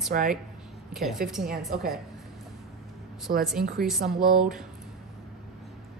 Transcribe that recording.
Right? Okay, Yeah. 15 ants. Okay. So let's increase some load.